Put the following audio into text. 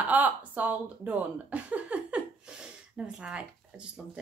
Oh, sold, done. And I was like, I just loved it.